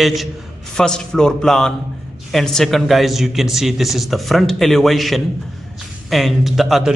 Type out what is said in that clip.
First floor plan, and second guys, you can see this is the front elevation, and the other.